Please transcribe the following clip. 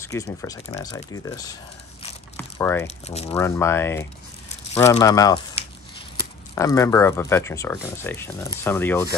Excuse me for a second as I do this before I run my mouth. I'm a member of a veterans organization, and some of the old